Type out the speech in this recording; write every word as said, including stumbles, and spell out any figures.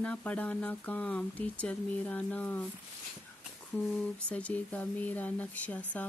पढ़ाना काम, टीचर मेरा नाम, खूब सजेगा मेरा नक्शा।